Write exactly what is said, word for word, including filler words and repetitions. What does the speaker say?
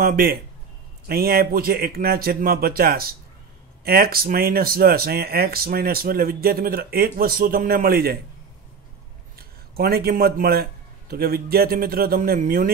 બે, અહીંયા આપ્યું છે એકના છેદમાં પચાસ, એક્સ માઇનસ દસ, અહીંયા એક્સ માઇનસ. એટલે વિદ્યાર્થી મિત્રો, એક વસ્તુ તમને મળી જાય. કોની કિંમત મળે? તો કે વિદ્યાર્થી મિત્રો, તમને મ્યુની.